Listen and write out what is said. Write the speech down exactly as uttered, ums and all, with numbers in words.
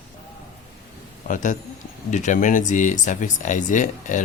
অর্থাৎ determinant G suffix I J এর।